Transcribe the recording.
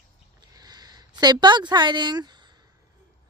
Say bugs hiding.